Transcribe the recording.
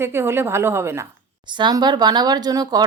থেকে হলে ভালো হবে না। সাম্বার বানাবার জন্য।